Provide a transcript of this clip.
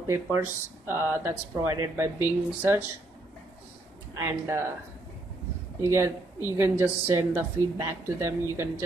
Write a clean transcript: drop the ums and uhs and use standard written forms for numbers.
Papers that's provided by Bing search, and you can just send the feedback to them. You can